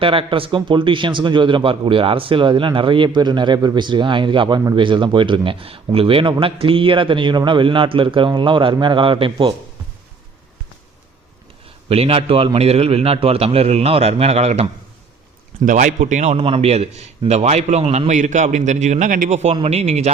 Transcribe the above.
ஆக்டர்ஸ்க்கும் பொலிட்டீஷியன்ஸுக்கும் ஜோதிடம் பார்க்கக்கூடிய அரசியல்வாதிலாம் நிறைய பேர் பேசியிருக்காங்க. அவங்களுக்கு அப்பாயின்மெண்ட் பேசுறது தான் போயிட்டுருங்க. உங்களுக்கு வேணும் அப்படின்னா கிளியராக தெரிஞ்சுக்கணும் அப்படின்னா வெளிநாட்டில் இருக்கிறவங்களாம் ஒரு அருமையான காலகட்டம். இப்போது வெளிநாட்டு வாழ் மனிதர்கள், வெளிநாட்டு வாழ் தமிழர்கள்லாம் ஒரு அருமையான காலகட்டம். இந்த வாய்ப்பு விட்டீங்கன்னா ஒன்றும் பண்ண முடியாது. இந்த வாய்ப்பில் உங்களுக்கு நன்மை இருக்கா அப்படின்னு தெரிஞ்சுக்கணும்னா கண்டிப்பாக ஃபோன் பண்ணி நீங்கள்.